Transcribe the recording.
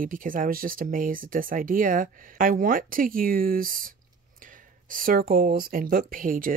Because I was just amazed at this idea. I want to use circles and book pages.